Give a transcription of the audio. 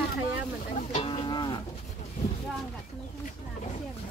हाखाया मोनदां। आं गाखोनायखौ एसे लानोसै आरो।